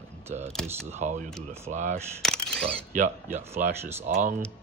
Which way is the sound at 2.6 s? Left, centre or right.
Right.